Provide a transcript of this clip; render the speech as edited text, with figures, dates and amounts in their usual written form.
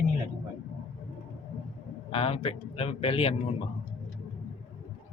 นี่แหละทุกวัน อ้าวไปแล้วไปเรียกนู่นบ่